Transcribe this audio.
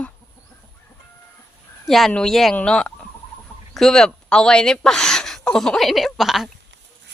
ย่านหนูแย่งเนาะ คือแบบเอาไว้ในปาก เอาไว้ในปาก